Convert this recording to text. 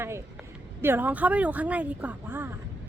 เดี๋ยวลองเข้าไปดูข้างในดีกว่าว่า